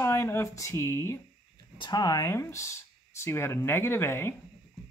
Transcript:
Of t times, see, we had a negative a.